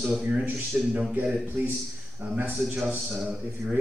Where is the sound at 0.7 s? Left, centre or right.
Right.